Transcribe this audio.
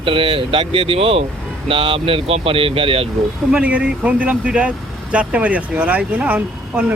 ডাক দিয়ে দিব না আপনার কোম্পানির গাড়ি আসবো? কোম্পানি গাড়ি ফোন দিলাম দুইটা, চারটে বাড়ি আছে, ওরা আইবো না, অন্য।